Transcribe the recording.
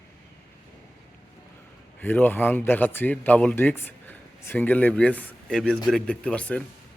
Hero Hunk দেখাচ্ছি, double disc, single ABS, ABS brake দেখতে পাচ্ছেন।